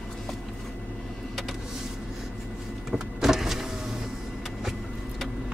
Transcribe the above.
(no speech)